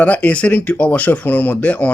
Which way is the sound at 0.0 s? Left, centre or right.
Left.